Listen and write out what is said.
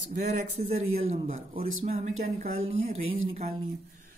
Where x is a real number, और इसमें हमें क्या निकालनी है, रेंज निकालनी है।